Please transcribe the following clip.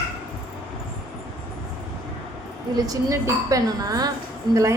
இதில் சின்ன டிப் என்னென்னா, இந்த லைன்.